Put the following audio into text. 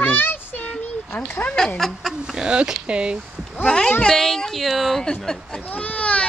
Bye, Sammy. I'm coming. Okay. Bye, guys. Thank you. No, thank you.